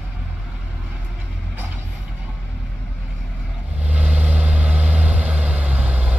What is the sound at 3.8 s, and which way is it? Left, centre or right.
Vehicle, right.